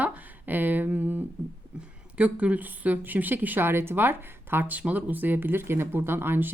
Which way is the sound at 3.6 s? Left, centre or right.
Right.